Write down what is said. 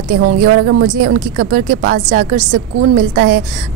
होंगे। और अगर मुझे उनकी कब्र के पास जाकर सुकून मिलता है।